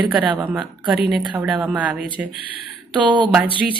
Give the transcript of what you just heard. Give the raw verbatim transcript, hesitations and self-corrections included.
કરાવવામાં કરીને ખવડાવવામાં આવે છે. તો બાજરી.